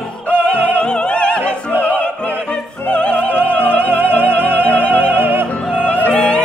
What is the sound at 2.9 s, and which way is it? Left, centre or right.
Music, centre.